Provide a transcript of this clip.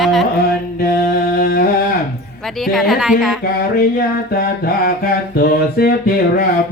เดิม สวัสดีค่ะทนายค่ะ กริยตถาคโตสิทธิรา